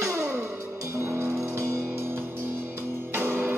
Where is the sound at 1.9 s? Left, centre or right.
Right.